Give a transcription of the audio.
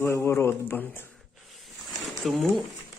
Ротбанд. Тому.